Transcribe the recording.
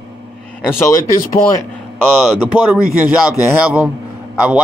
And so at this point, the Puerto Ricans, y'all can have them.